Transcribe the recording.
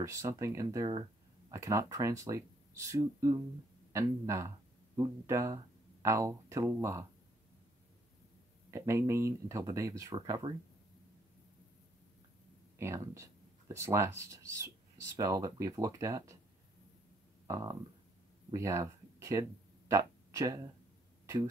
There's something in there I cannot translate. Su'um enna uda al tilla. It may mean until the day of his recovery. And this last spell that we've looked at, we have Kid Dache 2.